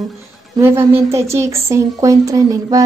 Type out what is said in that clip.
Nuevamente Jiggs se encuentra en el bar.